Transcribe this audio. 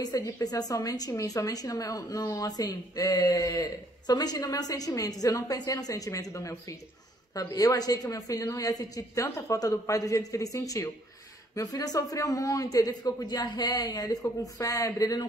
De pensar somente em mim, somente no meu, assim, somente nos meus sentimentos. Eu não pensei no sentimento do meu filho, sabe? Eu achei que o meu filho não ia sentir tanta falta do pai do jeito que ele sentiu. Meu filho sofreu muito, ele ficou com diarreia, ele ficou com febre, ele não